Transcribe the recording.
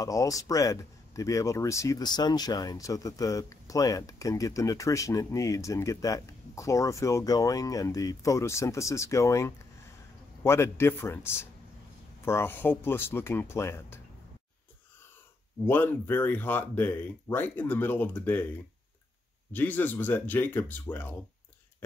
All spread to be able to receive the sunshine so that the plant can get the nutrition it needs and get that chlorophyll going and the photosynthesis going. What a difference for a hopeless looking plant. One very hot day, right in the middle of the day, Jesus was at Jacob's well.